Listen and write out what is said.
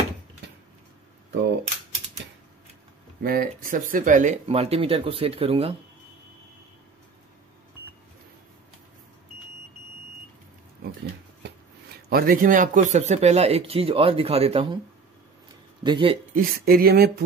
तो मैं सबसे पहले मल्टीमीटर को सेट करूंगा। ओके, और देखिए मैं आपको सबसे पहला एक चीज और दिखा देता हूं। देखिए इस एरिया में।